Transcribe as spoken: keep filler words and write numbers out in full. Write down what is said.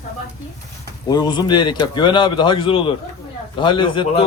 Koy kuzum diyerek yap. Güven abi, daha güzel olur. Daha lezzetli.